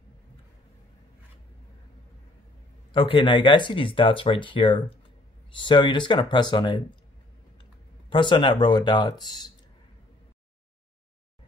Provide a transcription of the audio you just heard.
Okay, now you guys see these dots right here. So you're just gonna press on it. Press on that row of dots.